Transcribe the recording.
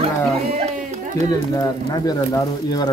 Kelinlar, nabiralar va evara.